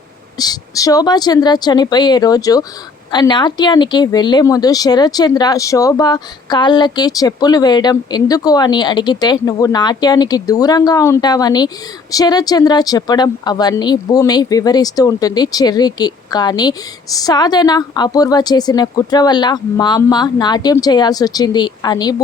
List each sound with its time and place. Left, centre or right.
0.3 s speech: centre